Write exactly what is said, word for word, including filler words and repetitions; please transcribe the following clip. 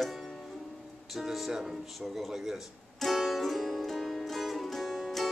To the seven. So it goes like this.